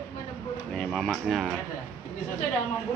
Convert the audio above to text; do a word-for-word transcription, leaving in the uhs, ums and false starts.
Nih mamanya.